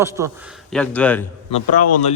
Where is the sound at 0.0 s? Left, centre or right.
Centre.